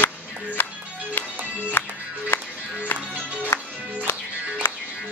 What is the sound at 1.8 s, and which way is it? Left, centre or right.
Music, left.